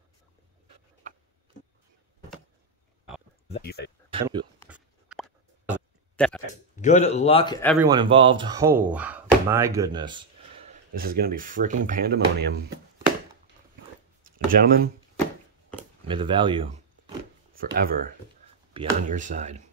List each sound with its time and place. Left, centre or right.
3.4 s a sound: centre
4.1 s speech: centre
4.6 s a sound: centre
6.8 s speech: left
7.8 s speech: centre
10.7 s speech: right
14.2 s a sound: right
16.1 s speech: centre
17.6 s speech: right
18.7 s speech: centre